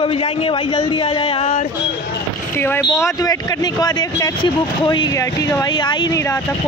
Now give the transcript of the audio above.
अभी जाएंगे भाई, जल्दी आ जाए यार। ठीक है भाई, बहुत वेट करने के बाद एक टैक्सी बुक हो ही गया। ठीक है भाई, आ ही नहीं रहा था।